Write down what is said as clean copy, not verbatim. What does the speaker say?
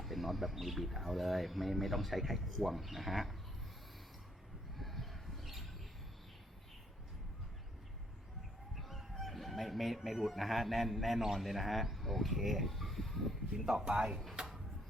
เป็นน็อตแบบมือบิดเอาเลย ไม่ต้องใช้ไขควงนะฮะ ไม่หลุดนะฮะแน่นอนเลยนะฮะ โอเค ชิ้นต่อไป